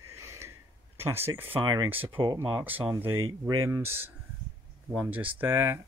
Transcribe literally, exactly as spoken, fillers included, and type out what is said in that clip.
Classic firing support marks on the rims, one just there.